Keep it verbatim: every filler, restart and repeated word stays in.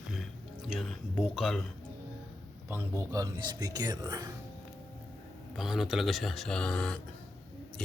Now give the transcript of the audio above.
Hmm, yan, vocal. Pang vocal speaker. Pang ano talaga siya sa.